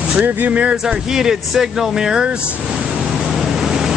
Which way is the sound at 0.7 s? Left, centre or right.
Centre.